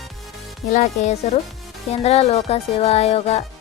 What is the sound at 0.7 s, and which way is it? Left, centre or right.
Speech, centre.